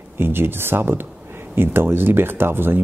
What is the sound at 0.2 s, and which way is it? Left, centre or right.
Speech, right.